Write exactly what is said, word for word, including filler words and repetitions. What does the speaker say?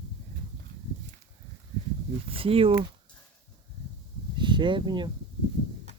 Відсіву, щебню.